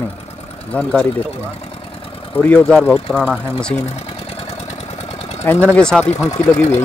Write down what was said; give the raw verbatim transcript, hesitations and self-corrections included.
जानकारी देते हैं। और ये औजार बहुत पुराना है, मशीन है, इंजन के साथ ही फंकी लगी हुई है।